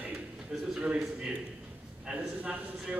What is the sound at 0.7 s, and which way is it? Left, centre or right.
Speech, centre.